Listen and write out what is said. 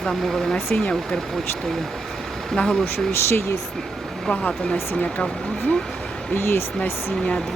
Замовили насіння Укрпочтою. Наголошую, ще є багато насіння кавбузу, є насіння.